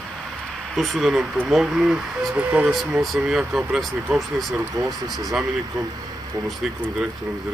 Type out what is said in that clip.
Tu su da nam pomognu, zbog toga sam i ja kao predsednik opštine sa rukovodstvom, sa zamenikom, pomoćnikom i direktorom.